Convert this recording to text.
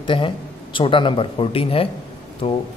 हैं छोटा नंबर 14 है तो।